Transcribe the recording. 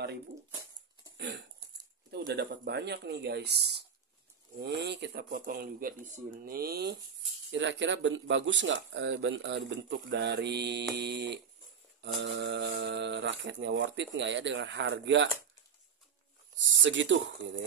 Kita udah dapat banyak nih guys. Ini kita potong juga di sini. Kira-kira bagus nggak bentuk dari raketnya, worth it nggak ya dengan harga segitu gitu ya.